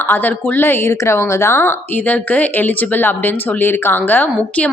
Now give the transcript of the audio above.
அதற்குள்ளே இருக்கிறவங்க தான் இதற்கு எலிஜிபிள் அப்படின்னு சொல்லியிருக்காங்க. முக்கியமாக.